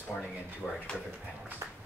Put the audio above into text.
Morning and to our terrific panelists.